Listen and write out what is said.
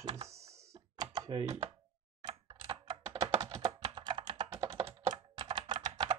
Is okay.